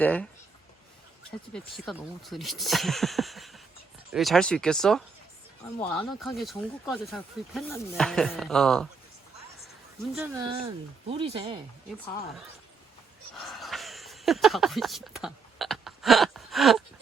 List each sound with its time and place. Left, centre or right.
0.0 s speech: centre
1.5 s speech: centre
10.2 s speech: centre
13.3 s a sound: centre